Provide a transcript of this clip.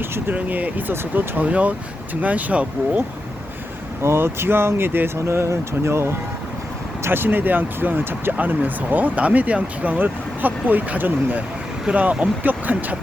이슈 등에 있어서도 전혀 등한시하고 기강에 대해서는 전혀 자신에 대한 기강을 잡지 않으면서 남에 대한 기강을 확고히 다져놓는 그런 엄격한.